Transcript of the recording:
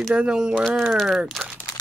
It doesn't work.